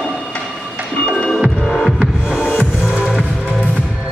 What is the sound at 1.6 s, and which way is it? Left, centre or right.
Music, centre.